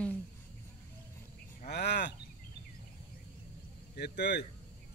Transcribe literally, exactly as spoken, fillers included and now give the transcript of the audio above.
हा, येतोय.